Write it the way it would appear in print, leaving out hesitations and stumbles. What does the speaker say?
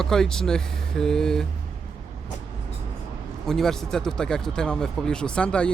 Okolicznych uniwersytetów, tak jak tutaj mamy w pobliżu Sanda.